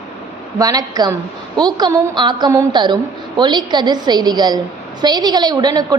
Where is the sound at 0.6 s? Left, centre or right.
Centre.